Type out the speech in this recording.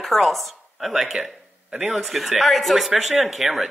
Curls. I like it. I think it looks good today. All right, so Ooh, especially on camera.